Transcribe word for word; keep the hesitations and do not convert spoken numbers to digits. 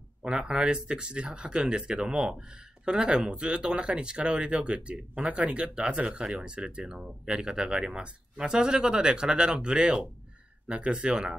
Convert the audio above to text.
おな、鼻で吸って口で吐くんですけども、その中でもずっとお腹に力を入れておくっていう、お腹にぐっと圧がかかるようにするっていうのもやり方があります。まあそうすることで体のブレをなくすような。